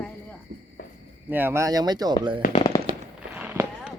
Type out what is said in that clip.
เนี่ยมายังไม่จบเลย แล้ว